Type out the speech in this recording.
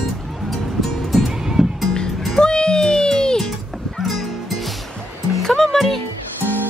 Whee! Come on, buddy.